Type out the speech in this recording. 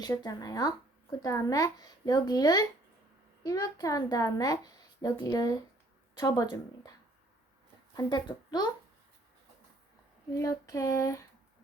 있었잖아요. 그 다음에 여기를 이렇게 한 다음에 여기를 접어줍니다. 반대쪽도 이렇게.